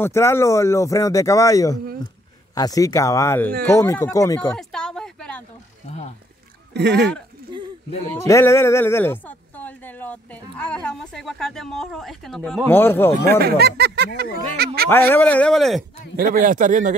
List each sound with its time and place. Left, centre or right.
0.0 s speech: centre
4.5 s a sound: centre
6.7 s speech: right
8.3 s speech: centre
13.4 s speech: right
14.9 s speech: centre
16.2 s speech: right